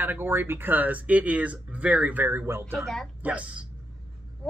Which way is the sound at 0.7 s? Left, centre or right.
Right.